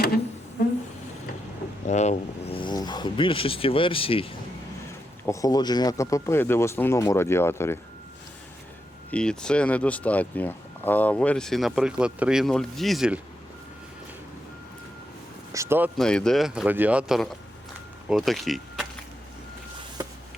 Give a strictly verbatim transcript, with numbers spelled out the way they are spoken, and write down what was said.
Е, В більшості версій охолодження К П П йде в основному радіаторі. І це недостатньо. А в версії, наприклад, три нуль дізель штатно йде радіатор отакий.